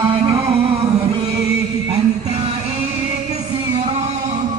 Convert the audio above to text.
نوري أنت.